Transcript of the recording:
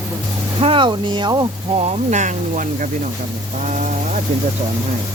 ข้าวเหนียวหอมนางนวลครับพี่น้องครับ ป๊าด เป็นตาสอนให้